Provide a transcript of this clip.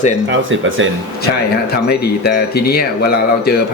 90% ใช่ฮะทำให้ดีแต่ทีนี้เวลาเราเจอ